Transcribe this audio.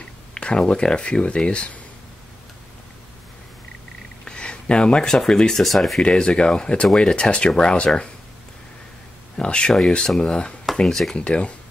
Kind of look at a few of these. Now, Microsoft released this site a few days ago. It's a way to test your browser. I'll show you some of the things it can do.